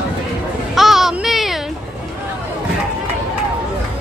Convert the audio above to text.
Oh man.